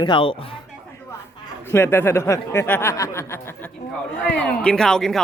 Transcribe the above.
นข้าว แล้วแต่สะดวก กินข้าว กินข้าว กินข้าว.